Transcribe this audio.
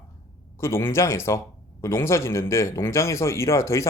그 농장에서, 그 농사 짓는데 농장에서 더 이상.